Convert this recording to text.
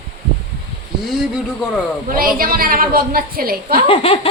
কি ভিডিও করো? বলে এই যেমন আর আমার বদমাশ ছেলে।